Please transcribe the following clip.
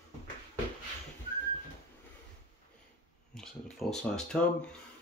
This is a full-size tub.